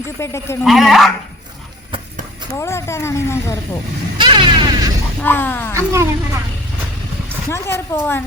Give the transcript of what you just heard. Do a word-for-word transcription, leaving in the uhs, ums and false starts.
പേട്ടൊക്കെയാണ്. Ball തട്ടാനാണെങ്കിൽ ഞാൻ കയറി പോകും. ആ, ഞാൻ കയറി പോവാൻ.